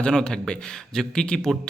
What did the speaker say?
সাজানো থাকবে যে কী কী পড়তে।